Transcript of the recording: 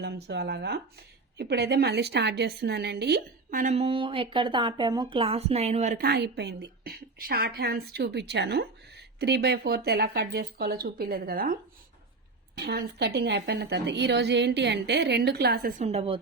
Problems అలాగా. ఇప్పుడైతే మళ్ళీ స్టార్ట్ చేస్తున్నానండి. మనము ఎక్కడ ఆపామో క్లాస్ 9 వరకు ఆగిపోయింది. షార్ట్ హ్యాండ్స్ చూపించాను, 3/4 ఎలా కట్ చేసుకోవాలో చూపించలేదు కదా. హ్యాండ్స్ కటింగ్ అయిపోయిన తర్వాత ఈరోజు ఏంటి అంటే 2 క్లాసెస్ ఉండబోతున్నాయి.